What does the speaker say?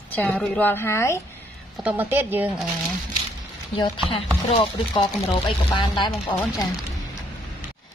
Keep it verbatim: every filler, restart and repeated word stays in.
ចារួចរាល់ហើយ។ បន្តមកទៀតយើងយកថាសគ្របឬក៏គម្របអីក៏បានដែរបងប្អូនចា។